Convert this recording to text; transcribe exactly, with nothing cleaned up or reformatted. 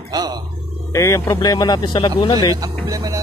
Oo. Eh, ang problema natin sa Laguna Lake, Ang problema.